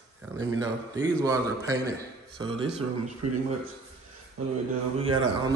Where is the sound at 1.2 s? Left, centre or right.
Centre.